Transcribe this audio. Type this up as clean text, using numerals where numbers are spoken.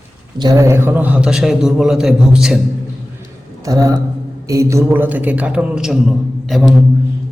যারা এখনও হতাশায় দুর্বলতায় ভুগছেন, তারা এই দুর্বলতাকে কাটানোর জন্য এবং